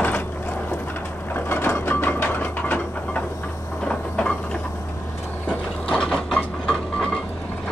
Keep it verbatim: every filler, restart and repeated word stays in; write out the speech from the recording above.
(no speech)